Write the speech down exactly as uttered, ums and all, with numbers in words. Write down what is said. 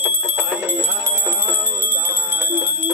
Hari हर।